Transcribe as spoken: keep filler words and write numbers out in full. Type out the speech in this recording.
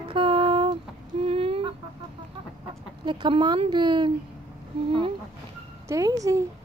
Lecker. Hm. Lecker Mandeln. Hm. Daisy.